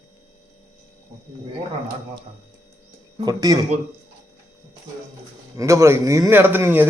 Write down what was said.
போடுறான் 4 மாசம். கொட்டிரு. இங்க போற நின்ன இடத்துல நீ.